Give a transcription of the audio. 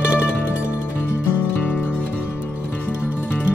(no speech)